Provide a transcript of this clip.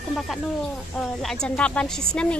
Kumba katno, la jan dap ban shisnem ne.